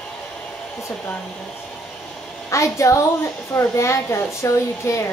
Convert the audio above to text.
That's what Bonnie does. I dove for backup, show you care.